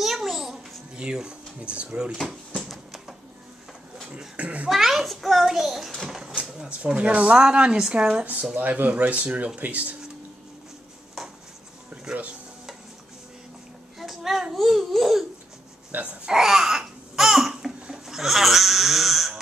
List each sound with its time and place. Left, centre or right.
0.0 s a sound: centre
0.9 s speech: centre
2.5 s a sound: centre
4.4 s speech: right
4.6 s a child's voice: centre
6.6 s speech: centre
7.3 s a woman's voice: centre
8.5 s speech: right
13.9 s babbling: centre
15.9 s wail: right
16.3 s babbling: centre
17.9 s crying: centre